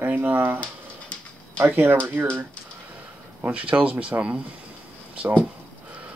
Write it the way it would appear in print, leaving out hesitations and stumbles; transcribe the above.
And I can't ever hear her when she tells me something. So.